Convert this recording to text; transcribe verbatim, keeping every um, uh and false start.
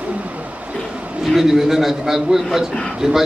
Tu veux devenir un animal, j'ai pas.